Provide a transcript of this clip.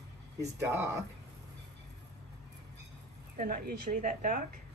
He's dark. They're not usually that dark.